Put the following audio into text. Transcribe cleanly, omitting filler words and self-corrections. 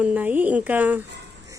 ఉన్నాయి. ఇంకా.